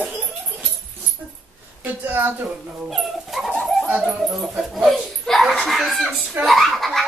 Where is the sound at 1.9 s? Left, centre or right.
Right.